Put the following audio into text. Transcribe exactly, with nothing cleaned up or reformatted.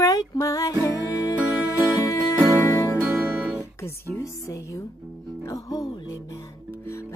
Break my hand. 'Cause you say you a holy man.